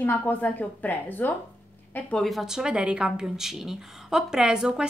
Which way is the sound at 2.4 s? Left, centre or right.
Centre.